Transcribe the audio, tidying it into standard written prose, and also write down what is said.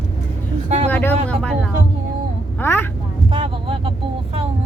เมื่อเด้อเมื่อบ้านเรา ฮะ ป้าบอกว่ากระปูเข้าหู